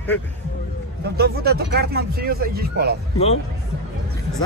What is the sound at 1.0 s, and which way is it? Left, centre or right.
Speech, right.